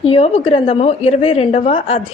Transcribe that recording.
యోబు గ్రంథము 22వ అధ్యాయం.